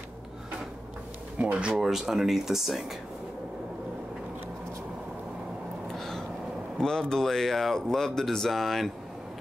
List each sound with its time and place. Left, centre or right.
1.4 s speech: right
1.8 s speech: centre
5.9 s a sound: centre
6.8 s speech: centre